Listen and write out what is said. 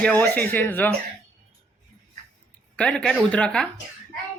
ઓછી છે જો. કર કર ઉધરા ખા.